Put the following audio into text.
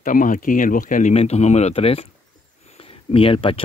Estamos aquí en el bosque de alimentos número 3, Miel Pachá.